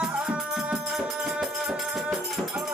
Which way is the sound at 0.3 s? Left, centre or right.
Centre.